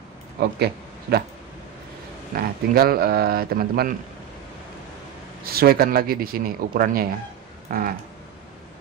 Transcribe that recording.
Oke, sudah. Nah, tinggal teman-teman sesuaikan lagi di sini ukurannya ya. Nah.